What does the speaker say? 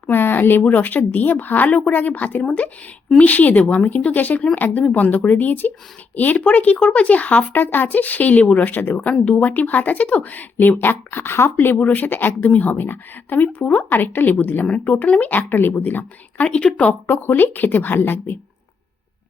লেবুর রসটা দিয়ে ভালো করে আগে ভাতের মধ্যে মিশিয়ে দেবো। আমি কিন্তু গ্যাসের ফ্লেম একদমই বন্ধ করে দিয়েছি। এরপরে কি করবো, যে হাফটা আছে সেই লেবুর রসটা দেবো, কারণ দু বাটি ভাত আছে তো এক হাফ লেবুর রসাতে একদমই হবে না। তো আমি পুরো আরেকটা লেবু দিলাম, মানে টোটাল আমি একটা লেবু দিলাম, কারণ একটু টক টক হলেই খেতে ভালো লাগবে।